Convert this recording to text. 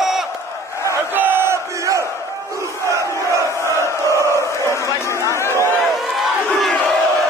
É campeão!